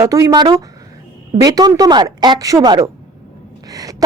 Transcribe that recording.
যতই মারো, বেতন তোমার 112।